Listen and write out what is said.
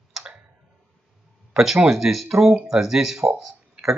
Почему здесь true, а здесь false? Как